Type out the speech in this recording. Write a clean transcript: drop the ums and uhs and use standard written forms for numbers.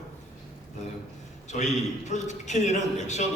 네, 저희 프로젝트 PK는 액션.